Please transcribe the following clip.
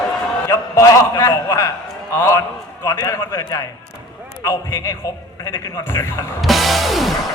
อย่าบอกนะ จะบอกว่า อ๋อ ก่อนที่จะเป็นคอนเสิร์ตใหญ่ เอาเพลงให้ครบให้ได้ขึ้นคอนเสิร์ตก่อน